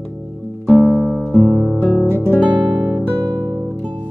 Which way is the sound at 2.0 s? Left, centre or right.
Left.